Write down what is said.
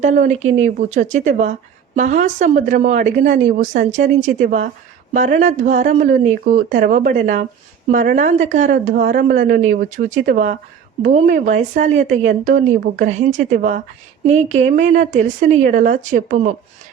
లోనికి నీవు చొచ్చితివా? మహాసముద్రము అడిగిన నీవు సంచరించితివా? మరణ ద్వారములు నీకు తెరవబడిన మరణాంధకార ద్వారములను నీవు చూచితివా? భూమి వైశాల్యత ఎంతో నీవు గ్రహించితివా? నీకేమైనా తెలిసిన ఎడల చెప్పుము.